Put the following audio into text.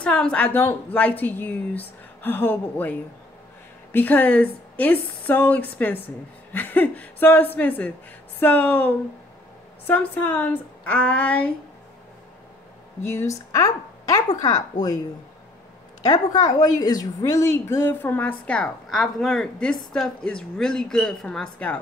Sometimes I don't like to use jojoba oil because it's so expensive. So expensive. So sometimes I use apricot oil. Apricot oil is really good for my scalp. I've learned this stuff is really good for my scalp.